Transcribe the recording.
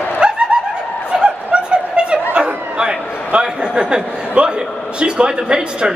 Alright. Boy, she's quite the page turner.